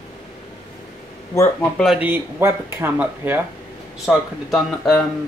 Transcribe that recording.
Work my bloody webcam up here, so I could have done